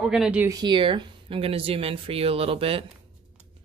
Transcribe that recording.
What we're going to do here, I'm going to zoom in for you a little bit.